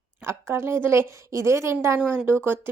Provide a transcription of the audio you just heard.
అక్కర్లేదులే, ఇదే తింటాను అంటూ.